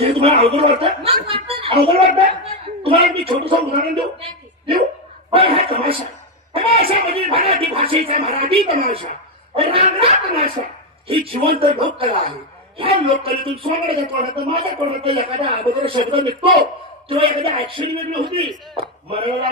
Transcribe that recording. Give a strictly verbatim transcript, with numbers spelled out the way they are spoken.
हे तुम्हाला अवघड वाटतं? मग वाटतं ना. अवघड वाटतं? तुम्हाला मी छोटस उदाहरण देऊ? द्या की. देऊ? पण हा तमाशा, तमाशा म्हणजे मराठी भाषेचा मराठी तमाशा, रांगडा तमाशा ही जिवंत लोककला आहे. ह्या लोककलेतून सोंगड्याच्या तोंडात, माझ्या तोंडात एखादा अगोदर शब्द निघतो तेव्हा एखादी ॲक्शन वेगळी होती. मरणाला.